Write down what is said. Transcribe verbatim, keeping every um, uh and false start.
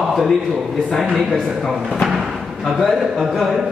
आप दलित हो, ये साइन नहीं कर सकता हूँ। अगर अगर।